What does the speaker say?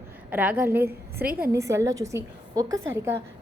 రాగాల్ని శ్రీధర్ని సెల్లో చూసి ఒక్కసారిగా.